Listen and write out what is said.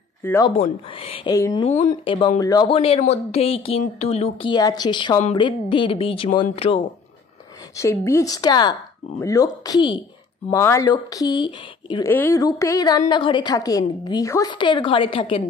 লবণ। এই নুন এবং লবণের মধ্যেই কিন্তু লুকিয়ে আছে সমৃদ্ধির বীজ মন্ত্র। সেই বীজটা লক্ষ্মী, মা লক্ষ্মী এই রূপেই রান্নাঘরে থাকেন, গৃহস্থের ঘরে থাকেন।